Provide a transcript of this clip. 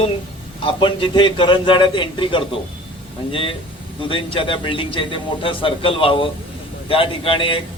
आपण जिथे करंजाड्यात एंट्री करतो, म्हणजे दुधेंच्या त्या बिल्डिंगच्या इथे मोठं सर्कल व्हावं, त्या ठिकाणी एक.